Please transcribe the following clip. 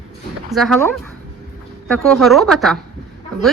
Загалом такого робота ви.